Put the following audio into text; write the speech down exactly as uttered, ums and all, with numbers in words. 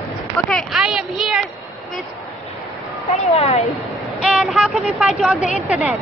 Okay, I am here with Pennywise. And how can we find you on the internet?